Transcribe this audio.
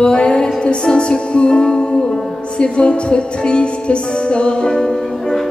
Poète sans secours, c'est votre triste sort.